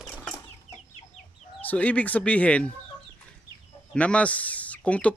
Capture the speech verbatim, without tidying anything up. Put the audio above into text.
So ibig sabihin na mas kung